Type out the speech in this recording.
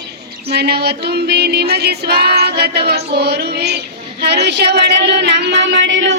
ಮನವ ತುಂಬಿ ನಿಮಗೆ ಸ್ವಾಗತವ ಕೋರುವೆ. ಹರುಷ ಒಡಲು ನಮ್ಮ ಮಡಿಲು.